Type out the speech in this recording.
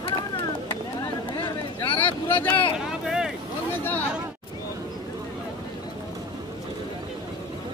जा रहा है पूरा जा।